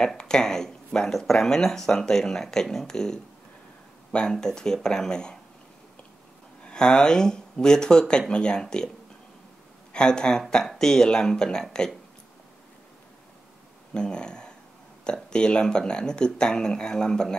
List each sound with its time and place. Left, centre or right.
0.0 s speech: centre
6.6 s speech: centre
9.9 s speech: centre
13.9 s a sound: centre
15.2 s speech: centre